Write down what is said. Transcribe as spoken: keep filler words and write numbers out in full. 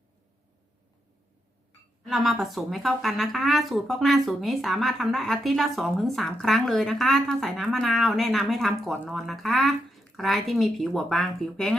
เรามาผสมให้เข้ากันนะคะ สูตรพอกหน้าสูตรนี้สามารถทำได้อาทิตย์ละ สองถึงสาม ครั้งเลยนะคะ ถ้าใส่น้ำมะนาวแนะนำให้ทำก่อนนอนนะคะ ใครที่มีผิวบอบบางผิวแพ้